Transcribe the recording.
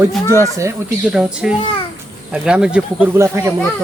ঐতিহ্য আছে, ঐতিহ্যটা হচ্ছে গ্রামের যে পুকুরগুলো থাকে মূলত।